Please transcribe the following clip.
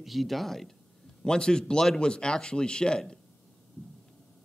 he died, once his blood was actually shed.